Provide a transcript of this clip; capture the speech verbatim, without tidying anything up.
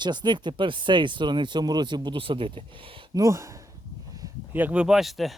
Часник тепер з цієї сторони в цьому році буду садити. Ну, як ви бачите,